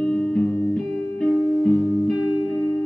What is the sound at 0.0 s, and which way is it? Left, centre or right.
Music, centre.